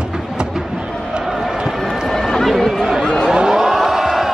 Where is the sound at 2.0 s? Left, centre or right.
Centre.